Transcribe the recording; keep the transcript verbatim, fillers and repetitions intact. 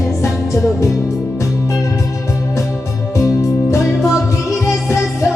상처도 골목길에서.